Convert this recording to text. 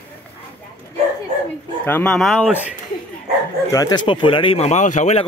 Están mamados. Estudiantes populares y mamados. Abuela.